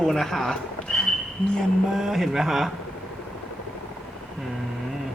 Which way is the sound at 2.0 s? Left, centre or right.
Centre.